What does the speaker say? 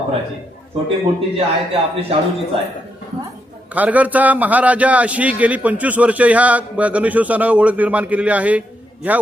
वापरायची. छोटी मूर्ती जी आहे ते आपली शाडूचीच आहे. खारघरचा महाराजा अशी गेली 25 वर्ष ह्या गणेशोत्सवानं ओळख निर्माण केलेली आहे. ह्या.